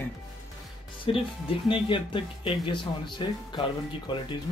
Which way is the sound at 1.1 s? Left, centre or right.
Left.